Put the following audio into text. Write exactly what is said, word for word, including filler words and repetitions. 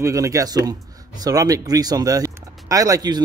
We're gonna get some ceramic grease on there. I like using